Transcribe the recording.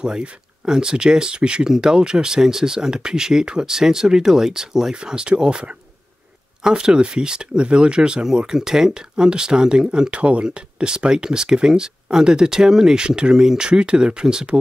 Life and suggests we should indulge our senses and appreciate what sensory delights life has to offer. After the feast, the villagers are more content, understanding and tolerant, despite misgivings, and a determination to remain true to their principles.